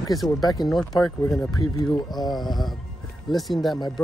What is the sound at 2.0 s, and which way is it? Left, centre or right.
Speech, centre.